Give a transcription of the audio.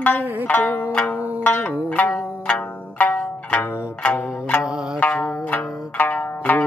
華経ココナツ。